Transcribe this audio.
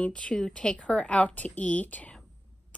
To take her out to eat.